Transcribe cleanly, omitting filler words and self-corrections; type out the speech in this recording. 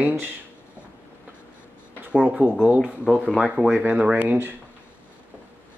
Range. It's Whirlpool Gold, both the microwave and the range.